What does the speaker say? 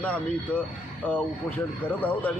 आम्ही इथं उपोषण करत आहोत आणि.